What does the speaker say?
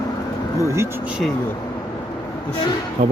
Yok, hiç şey yok. Işık.